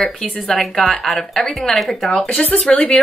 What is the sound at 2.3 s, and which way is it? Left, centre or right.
Speech, left.